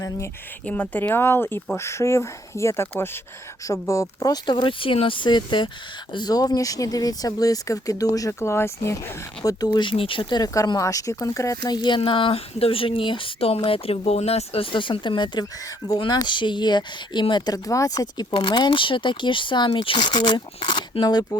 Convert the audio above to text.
І матеріал, і пошив. Є також, щоб просто в руці носити. Зовнішні, дивіться, блискавки дуже класні, потужні. Чотири кармашки конкретно є на довжині 100 метрів, бо у нас 100 сантиметрів, бо у нас ще є і метр 20, і поменше такі ж самі чохли на липу.